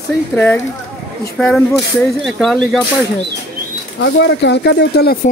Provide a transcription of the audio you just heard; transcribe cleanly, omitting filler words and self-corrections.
Ser entregue, esperando vocês, é claro, ligar pra gente. Agora, Carlos, cadê o telefone?